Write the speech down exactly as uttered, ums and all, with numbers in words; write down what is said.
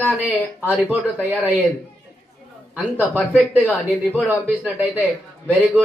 కానీ ఆ రిపోర్ట్ తయారయ్యేది. అంత పర్ఫెక్ట్గా నేను రిపోర్ట్ పంపించినట్టయితే వెరీ గుడ్.